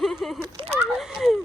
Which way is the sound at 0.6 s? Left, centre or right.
Centre.